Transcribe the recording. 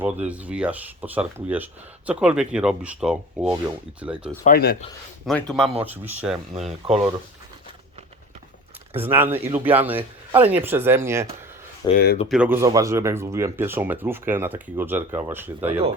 Wody, zwijasz, podszarpujesz, cokolwiek nie robisz, to łowią i tyle. I to jest fajne. No i tu mamy oczywiście kolor znany i lubiany, ale nie przeze mnie. Dopiero go zauważyłem, jak złowiłem pierwszą metrówkę na takiego jerka właśnie.